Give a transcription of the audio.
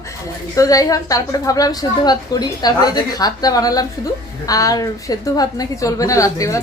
তো যাই হোক, তারপরে ভাবলাম সেদ্ধ ভাত করি। তারপরে এই যে ভাতটা বানালাম শুধু, আর সেদ্ধ ভাত নাকি চলবে না রাত্রিবেলা।